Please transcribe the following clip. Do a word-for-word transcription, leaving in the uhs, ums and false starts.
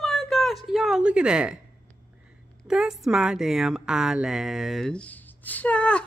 My gosh, y'all, look at that. That's my damn eyelash. Child.